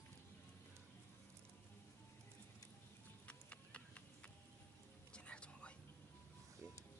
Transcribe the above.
Channel semua, boy. Oke.